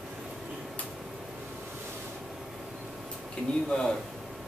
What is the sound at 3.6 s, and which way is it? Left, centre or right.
Speech, centre.